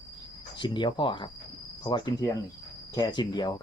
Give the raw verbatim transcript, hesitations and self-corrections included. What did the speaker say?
ชิ้นเดียวพอครับ เพราะว่ากินเที่ยงนี่แค่ชิ้นเดียว